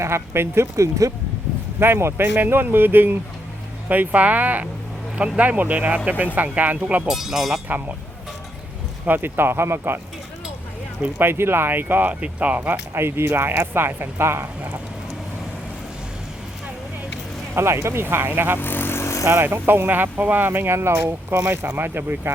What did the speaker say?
นะครับ เป็นทึบกึ่งทึบ ได้หมดเป็น manual มือดึง ไฟฟ้า ได้หมดเลยนะครับ จะเป็นสั่งการทุกระบบเรารับทำหมด ก็ติดต่อเข้ามาก่อน หรือไปที่ Line ก็ติดต่อก็ ID Line @Santa นะครับ อะไหล่ก็มีขายนะครับ แต่อะไหล่ต้องตรงนะครับ เพราะว่าไม่งั้นเราก็ไม่สามารถจะบริการ